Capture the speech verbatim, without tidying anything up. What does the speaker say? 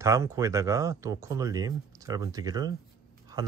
다음 코에다가 또 코늘림 짧은뜨기를 하나.